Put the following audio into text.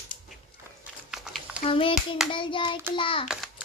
हमें Kinder Joy खिला।